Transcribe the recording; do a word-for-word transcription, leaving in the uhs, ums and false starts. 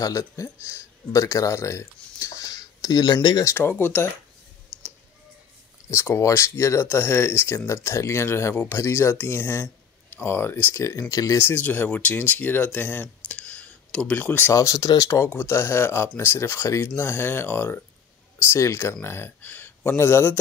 हालत में बरकरार रहे। तो ये लंडे का स्टॉक होता है, इसको वॉश किया जाता है, इसके अंदर थैलियाँ जो है वो भरी जाती हैं और इसके इनके लेसेस जो है वो चेंज किए जाते हैं। तो बिल्कुल साफ़ सुथरा स्टॉक होता है, आपने सिर्फ ख़रीदना है और सेल करना है, वरना ज़्यादातर।